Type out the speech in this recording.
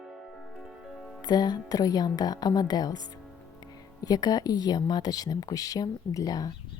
Це троянда Амадеус, яка і є маточним кущем для